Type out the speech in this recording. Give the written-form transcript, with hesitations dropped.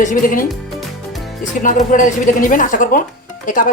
Recipe দেখে নিই, skip না করে পুরোটা রেসিপি দেখে নেবেন। আশা করবো এই কাবাব।